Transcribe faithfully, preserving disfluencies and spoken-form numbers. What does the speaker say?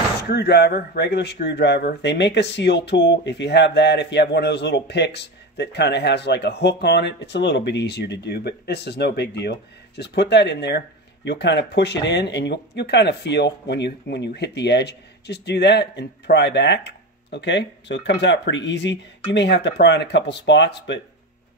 Screwdriver, regular screwdriver. They make a seal tool. If you have that, if you have one of those little picks that kind of has like a hook on it, it's a little bit easier to do, but this is no big deal. Just put that in there. You'll kind of push it in, and you'll, you'll kind of feel when you, when you hit the edge. Just do that and pry back. Okay, so it comes out pretty easy. You may have to pry in a couple spots, but